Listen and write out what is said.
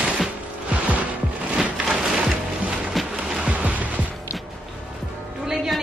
Då lägger jag